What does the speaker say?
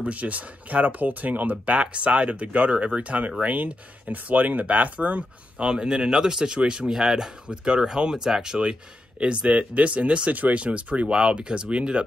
Was just catapulting on the back side of the gutter every time it rained and flooding the bathroom. And then another situation we had with gutter helmets actually is that in this situation was pretty wild because we ended up